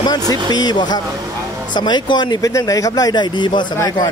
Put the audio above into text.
ประมาณ 10 ปีบ่ครับ สมัยก่อนนี่เป็นจังไดครับ รายได้ดีบ่สมัยก่อน?